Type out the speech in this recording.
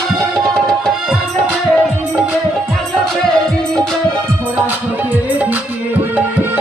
এক লাফে ঘোড়া স্রোতের দিকে।